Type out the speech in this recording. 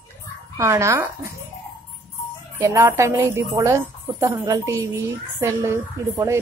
ஆனால் எல்லா டைம்லேயும் இது போல் புத்தகங்கள், டிவி, செல்லு இது போல்.